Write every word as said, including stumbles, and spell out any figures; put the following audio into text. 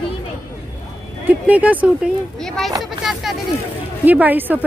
कितने का सूट है ये? ये बाईस सौ पचास का दीदी। ये बाईस सौ।